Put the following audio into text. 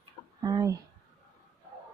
Hai.